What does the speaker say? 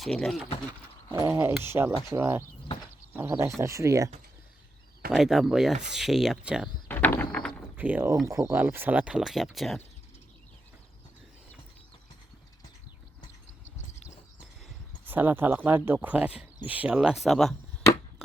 Şeyler. He, inşallah şuraya. Arkadaşlar şuraya baydan boya şey yapacağım. Bir 10 koku alıp salatalık yapacağım. Salatalıklar dokar. İnşallah sabah.